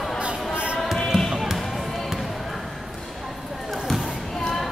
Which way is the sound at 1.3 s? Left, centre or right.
Centre.